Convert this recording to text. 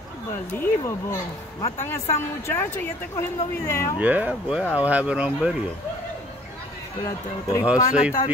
Unbelievable. Matan a esa muchacha y está cogiendo video. Yeah, well, I'll have it on video. Espérate, otra For her hispana está safety.